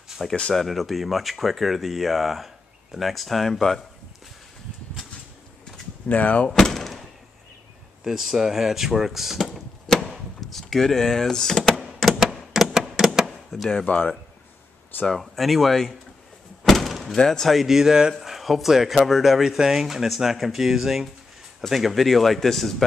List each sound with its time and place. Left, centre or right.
0.2 s speech: centre
6.0 s speech: left
6.5 s door: centre
8.0 s speech: centre
12.0 s typewriter: centre
13.6 s speech: centre
13.8 s speech: left
15.0 s speech: centre
16.6 s door: centre
17.2 s speech: centre
17.5 s speech: centre